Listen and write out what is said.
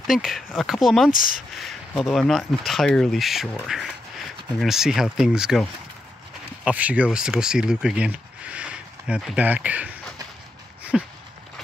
Think a couple of months, although I'm not entirely sure. We're going to see how things go. Off she goes to go see Luke again at the back.